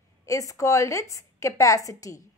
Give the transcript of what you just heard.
is called its capacity.